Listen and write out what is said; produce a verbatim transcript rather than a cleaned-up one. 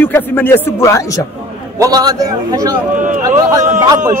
في من يسب عائشة؟ والله هذا حشا بعض.